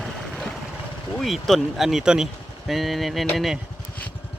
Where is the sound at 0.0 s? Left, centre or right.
Centre.